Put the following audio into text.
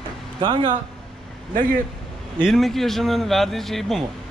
Kanka, peki 22 yaşının verdiği şey bu mu?